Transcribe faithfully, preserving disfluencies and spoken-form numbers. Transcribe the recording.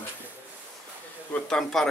Вот там пара.